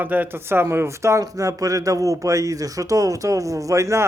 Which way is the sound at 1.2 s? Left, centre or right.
Right.